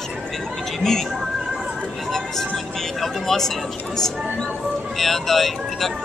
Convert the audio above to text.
AAPG meeting. And it was going to be held in Los Angeles. And I conducted